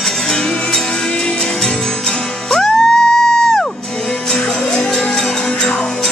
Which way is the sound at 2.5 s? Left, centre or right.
Centre.